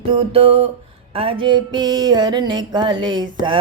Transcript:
તું તો આજે પિયર ને કાલે.